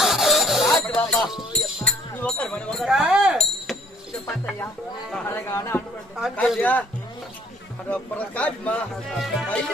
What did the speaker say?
காட்டு வாமா. நீ உட்காரு, உட்காரு. இதை பார்த்தையா? அழகான ஆண் குழந்தை. காட்டியா? அட அப்புறம் காட்டுமா.